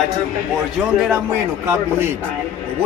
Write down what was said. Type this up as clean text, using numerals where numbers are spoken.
Kati bw'ogyongeramu eno carb head oba.